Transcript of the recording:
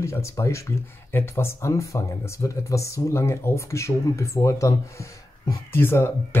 Als Beispiel etwas anfangen. Es wird etwas so lange aufgeschoben, bevor dann dieser